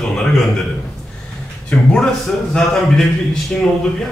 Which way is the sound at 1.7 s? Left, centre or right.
Centre.